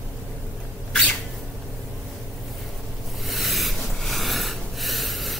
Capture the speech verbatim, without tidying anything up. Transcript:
(no speech)